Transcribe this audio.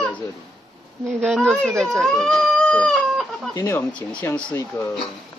在这里。每个人都住在这里。对，因为我们颈项是一个。